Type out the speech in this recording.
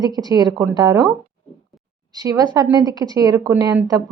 చేరుకుంటారు. శివ సన్నిధికి చేరుకునేంత.